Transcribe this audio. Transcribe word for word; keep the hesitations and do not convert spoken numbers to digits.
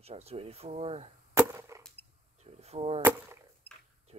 Shots two eighty-four, two eighty-four, two.